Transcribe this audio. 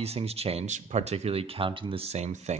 These things change, particularly counting the same thing.